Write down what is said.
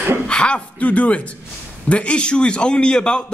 Have to do it. The issue is only about